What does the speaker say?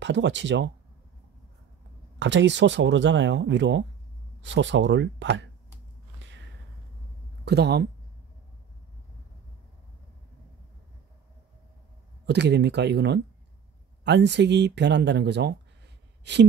파도가 치죠. 갑자기 솟아오르잖아요. 위로 솟아오를 발. 그 다음 어떻게 됩니까? 이거는 안색이 변한다는 거죠. 힘.